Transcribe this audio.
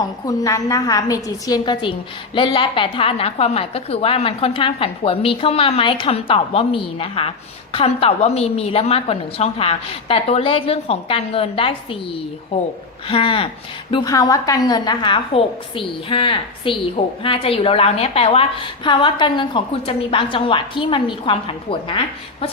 ของคุณนั้นนะคะ Magician ก็จริง เล่นแร่แปรธาตุนะ ความหมายก็คือว่ามันค่อนข้างผันผวนมีเข้ามาไหมคำตอบว่ามีนะคะคำตอบว่ามีมีและมากกว่าหนึ่งช่องทาง แต่ตัวเลขเรื่องของการเงินได้ 4 6 5 ดูภาวะการเงินนะคะ 6 4 5 4 6 5 จะอยู่ราวๆนี้แปลว่าภาวะการเงินของคุณจะมีบางจังหวะที่มันมีความผันผวนนะเพราะ